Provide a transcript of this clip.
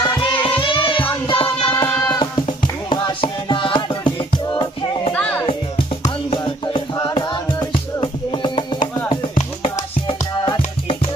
রে অঞ্জনা, ঘুম আসে না দুটি চোখে, অঞ্জনকে হারানোর শোকে। ঘুম আসে না দুটি।